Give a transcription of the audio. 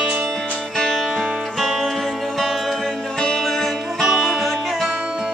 Over and over and over and over again.